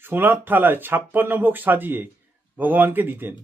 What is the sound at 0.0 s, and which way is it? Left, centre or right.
Speech, right.